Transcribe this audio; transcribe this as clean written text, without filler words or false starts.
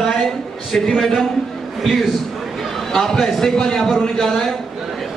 Shetty madam, please आपका इस्तकबाल यहाँ पर होने जा रहा है।